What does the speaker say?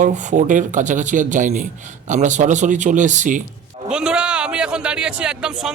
ফোর্টের কাছাকাছি আর যাইনি, আমরা সরাসরি চলে এসেছি। বন্ধুরা, আমি এখন দাঁড়িয়েছি একদম।